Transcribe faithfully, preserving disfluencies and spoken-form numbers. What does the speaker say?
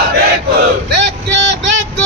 ಬೇಕೇ ಬೇಕು.